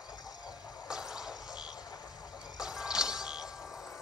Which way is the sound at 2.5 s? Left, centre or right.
Centre.